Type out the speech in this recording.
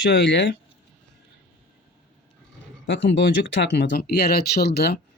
Şöyle. Bakın boncuk takmadım. Yer açıldı.